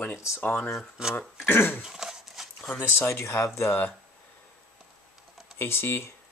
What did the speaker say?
When it's on or not. On this side you have the AC.